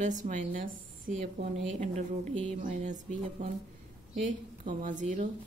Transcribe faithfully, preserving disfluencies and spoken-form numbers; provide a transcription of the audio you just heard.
Plus minus c upon a under root a minus b upon a comma zero.